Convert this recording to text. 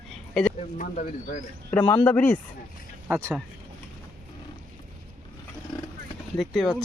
এই যে মান্দা ব্রিজ ভাই, এটা মান্দা ব্রিজ। আচ্ছা, দেখতেই পাচ্ছেন।